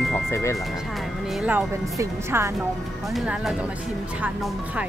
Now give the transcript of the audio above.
ของเซเว่นเหรอฮะ ใช่ วันนี้เราเป็นสิงห์ชานม เพราะฉะนั้นเราจะมาชิมชานมไข่